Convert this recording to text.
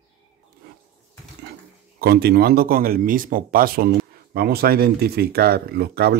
Continuando con el mismo paso, vamos a identificar los cables.